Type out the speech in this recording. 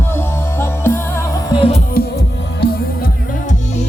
ผัดน้ำไปเบาเอาก่อนได้